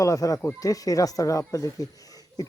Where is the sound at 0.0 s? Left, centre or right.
Left.